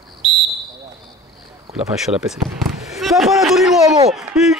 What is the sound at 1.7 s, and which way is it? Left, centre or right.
Speech, centre.